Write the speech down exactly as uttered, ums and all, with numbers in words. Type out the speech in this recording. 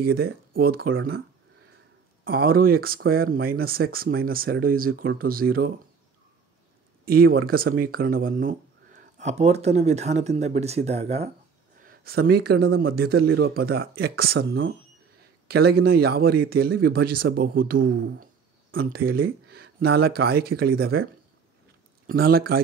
ಹೀಗಿದೆ, ಓದ್ಕೊಳ್ಳೋಣ. ಆರು x square minus x minus ಎರಡು is equal to zero. ಈ ವರ್ಗ ಸಮೀಕರಣವನ್ನು ಅಪವರ್ತನ ವಿಧಾನದಿಂದ ಬಿಡಿಸಿದಾಗ ಸಮೀಕರಣದ ಮಧ್ಯದಲ್ಲಿರುವ ಪದ ಎಕ್ಸನ್ನು ಕೆಳಗಿನ ಯಾವ ರೀತಿಯಲ್ಲಿ ವಿಭಜಿಸಬಹುದು ಅಂಥೇಳಿ ನಾಲ್ಕು ಆಯ್ಕೆಗಳಿದ್ದಾವೆ. ನಾಲ್ಕು.